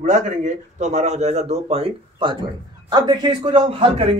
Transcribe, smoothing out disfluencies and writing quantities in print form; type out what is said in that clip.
गुणा करेंगे तो हमारा हो जाएगा 2.5 वाई। अब देखिए इसको जब हम हल करेंगे।